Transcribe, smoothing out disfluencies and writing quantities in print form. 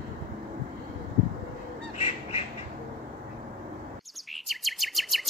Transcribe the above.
(no speech)